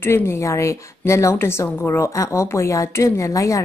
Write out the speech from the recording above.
တွေ့မြင်ရတဲ့မျက်လုံးတစ်စုံကိုတော့အံ့ဩဖွယ်ရာတွေ့မြင်လိုက်ရ။